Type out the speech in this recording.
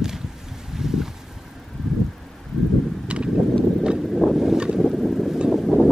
(no speech)